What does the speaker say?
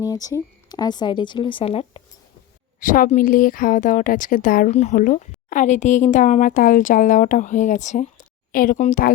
নিয়েছি, আর সাইডে ছিল স্যালাড। সব মিলিয়ে খাওয়া দাওয়াটা আজকে দারুণ হলো। আর এদিকে কিন্তু আমার তাল জাল দেওয়াটা হয়ে গেছে। এরকম তাল।